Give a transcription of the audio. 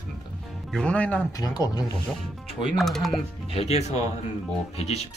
요런 라인은 한 분양가 어느 정도 하죠? 저희는 한 100에서 한 뭐 120.